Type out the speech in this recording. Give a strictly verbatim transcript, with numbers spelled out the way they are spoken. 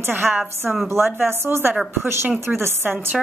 To have some blood vessels that are pushing through the center.